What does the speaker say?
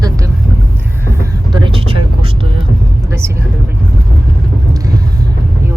До речі, чай коштує 10 гривень. І